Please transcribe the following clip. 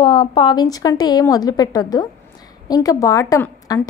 పావించ్ కంటే ఏం వదిలిపెట్టొద్దు. ఇంకా బాటమ్ అంటే.